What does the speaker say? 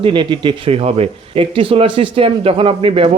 দিন এটি টেকসই হবে। একটি সোলার সিস্টেম যখন আপনি ব্যবহার